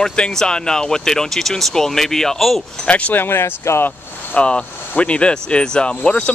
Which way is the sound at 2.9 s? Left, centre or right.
Left.